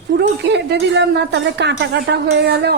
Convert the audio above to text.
পুরো কেটে দিলাম না, তাহলে কাঁটা কাটা হয়ে গেলে।